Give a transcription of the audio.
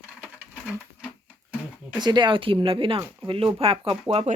ก็สิได้เอาถิ่มแล้วพี่น้องเป็นรูปภาพครอบครัวเพิ่น